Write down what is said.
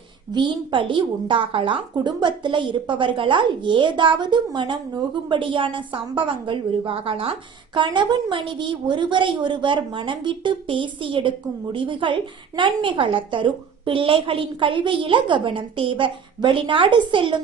வீண் பழி உண்டாகலாம். குடும்பத்துல இருப்பவர்களால் ஏதாவது மனம் நோகும்படியான சம்பவங்கள் உருவாகலாம். கணவன் மனைவி ஒருவரை ஒருவர் மனம் விட்டு பேசி எடுக்கும் முடிவுகள் நன்மைகளை தரும். பிள்ளைகளின் கல்வியில கவனம் தேவை. வெளிநாடு செல்லும்.